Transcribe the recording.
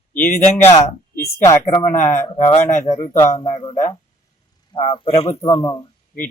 ఈ విధంగా ఇసుక ఆక్రమణ రవాణా జరుగుతూ ఉన్నా కూడా ప్రభుత్వము.